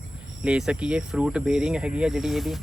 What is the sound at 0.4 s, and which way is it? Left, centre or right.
Speech, centre.